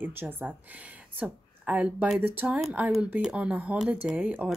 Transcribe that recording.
إجازات. So by the time I will be on a holiday or